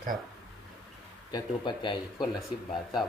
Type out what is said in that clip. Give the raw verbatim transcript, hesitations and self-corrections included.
ครับ จตุปัจจัยคนละสิบบาทเก้า